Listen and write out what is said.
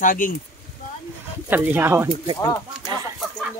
Saging. Kalyawan.